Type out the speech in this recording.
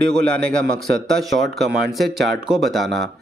Video को लाने का मकसद था शॉर्ट कमांड से चार्ट को बताना।